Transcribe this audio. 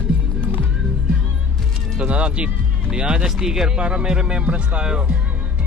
Ito na lang, Chief. Hindi na sticker para may remembrance tayo.